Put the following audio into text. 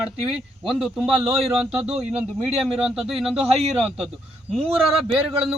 ಮಾಡ್ತೀವಿ. ಒಂದು ತುಂಬ ಲೋ ಇರುವಂಥದ್ದು, ಇನ್ನೊಂದು ಮೀಡಿಯಂ ಇರುವಂಥದ್ದು, ಇನ್ನೊಂದು ಹೈ ಇರುವಂಥದ್ದು. ಮೂರರ ಬೇರುಗಳನ್ನು.